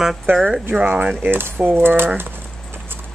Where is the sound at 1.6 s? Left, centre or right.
Right.